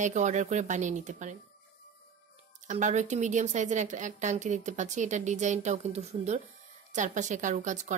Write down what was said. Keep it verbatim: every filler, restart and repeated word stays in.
Order করে বানিয়ে নিতে পারেন। আমরা আরো একটি মিডিয়াম সাইজের একটা একটা আংটি দেখতে পাচ্ছি। এটার ডিজাইনটাও কিন্তু সুন্দর, চারপাশে কারুকাজ করা।